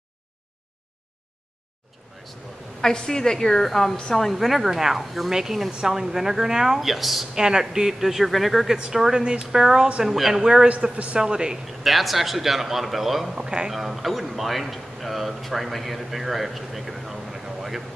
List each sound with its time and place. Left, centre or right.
2.8 s a woman's voice: centre
7.3 s a woman's voice: centre
10.7 s a man's voice: right
11.1 s a woman's voice: centre
11.8 s speech: centre